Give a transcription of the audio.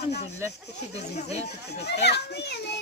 الحمد لله كلشي داز مزيان، كلشي بخير.